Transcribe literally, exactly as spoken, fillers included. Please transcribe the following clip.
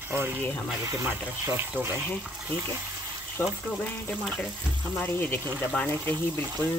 और ये हमारे टमाटर सॉफ्ट हो गए हैं, ठीक है, सॉफ्ट हो गए हैं टमाटर हमारे। ये देखें, दबाने से ही बिल्कुल।